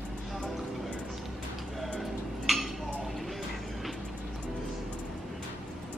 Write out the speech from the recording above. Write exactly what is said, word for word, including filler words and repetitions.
Complex that we all live in is included.